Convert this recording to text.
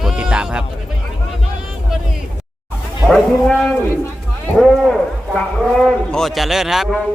กดติดตามครับ ไปที่งานโค จะเริญ โพเจริญครับ